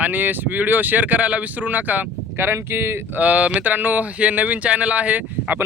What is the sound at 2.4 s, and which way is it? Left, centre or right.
Speech, right.